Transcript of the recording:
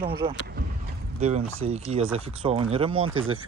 Вже. Дивимося, які є зафіксовані ремонти,